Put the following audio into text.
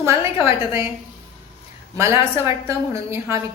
तुम्हाला नाही का वाटत आहे? मला असं वाटतं, म्हणून मी हा.